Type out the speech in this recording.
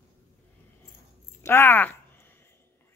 Ah!